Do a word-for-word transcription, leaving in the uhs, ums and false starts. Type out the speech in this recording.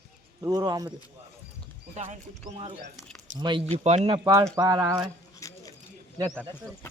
દોરો આમ રહ્યો. હું તો આઈને કૂદકો મારું. મઈ ગયું પણ ને પાર પાર આવે. લે તાર.